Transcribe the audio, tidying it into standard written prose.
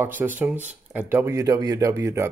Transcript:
Systems at www.